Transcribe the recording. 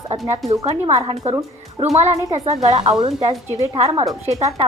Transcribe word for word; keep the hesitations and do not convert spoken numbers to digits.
अज्ञात लोकांनी मारहाण करून रुमालाने त्याचा गळा आवळून त्यास जीवे ठार मारून शेतात.